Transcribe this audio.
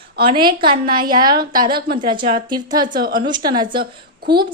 अनेकांना या तारक मंत्राच्या तीर्थाचं अनुष्ठानाचं खूप.